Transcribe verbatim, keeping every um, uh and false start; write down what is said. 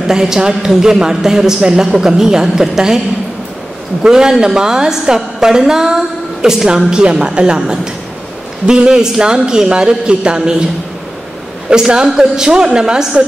है, चार ठुंगे मारता है और उसमें अल्लाह को कम ही याद करता है। गोया नमाज का पढ़ना इस्लाम की अलामत, दीन इस्लाम की इमारत की तामीर। इस्लाम को छोड़, नमाज को।